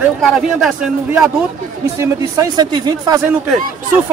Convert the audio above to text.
Aí o cara vinha descendo no viaduto, em cima de 100, 120, fazendo o quê? Surfando.